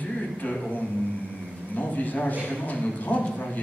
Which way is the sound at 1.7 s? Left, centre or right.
Left.